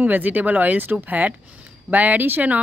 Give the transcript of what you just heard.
Vegetable oils to fat by addition.